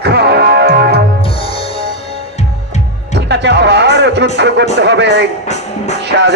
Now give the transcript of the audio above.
ঠিক আছে। আবার যুদ্ধ করতে হবে।